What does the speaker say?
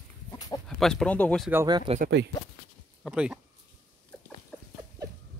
Rapaz, pra onde eu vou esse galo vai atrás? Vai pra aí. Vai pra aí.